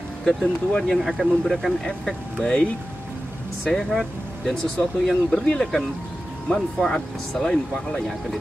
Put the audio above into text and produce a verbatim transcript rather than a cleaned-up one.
Ketentuan yang akan memberikan efek baik, sehat, dan sesuatu yang bernilaikan manfaat selain pahala yang akan.